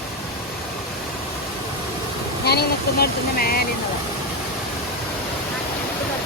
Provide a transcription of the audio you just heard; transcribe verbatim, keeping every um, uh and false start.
ഞാൻ ഈ നിൽക്കുന്നിടത്തുനിന്ന് മേലെ.